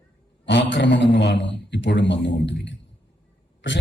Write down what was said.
ആക്രമണങ്ങളാണ് ഇപ്പോഴും വന്നുകൊണ്ടിരിക്കുന്നത്. പക്ഷെ